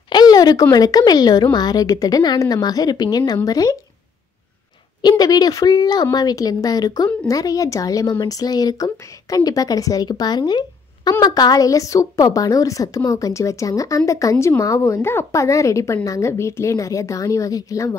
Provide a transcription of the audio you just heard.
எல்லோருக்கும் வணக்கம். எல்லோரும் ஆரோக்கியத்துடன் ஆனந்தமாக இருப்பீங்கன்னு நம்புகிறேன். இந்த வீடியோ ஃபுல்லாக அம்மா வீட்டிலேருந்து தான் இருக்கும். நிறைய ஜாலி மொமெண்ட்ஸ்லாம் இருக்கும். கண்டிப்பாக கடைசி வரைக்கும் பாருங்கள். அம்மா காலையில் சூப்பர்பான ஒரு சத்து மாவு கஞ்சி வச்சாங்க. அந்த கஞ்சி மாவு வந்து அப்பா தான் ரெடி பண்ணாங்க. வீட்டிலேயே நிறையா தானிய வகைகள்லாம்.